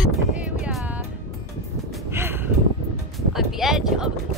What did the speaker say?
Here we are at the edge of a